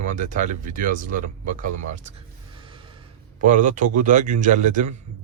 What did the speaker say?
Zaman detaylı bir video hazırlarım. Bakalım artık. Bu arada Togg'u da güncelledim.